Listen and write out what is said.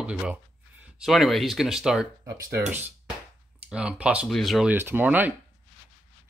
Probably will. So anyway, he's going to start upstairs, possibly as early as tomorrow night.